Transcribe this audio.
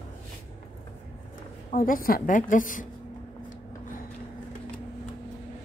Oh, that's not bad. That's